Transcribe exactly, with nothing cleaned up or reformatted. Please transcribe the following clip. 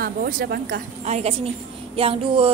Ha, bawang sudah pangkah. Ha, dekat sini. Yang dua.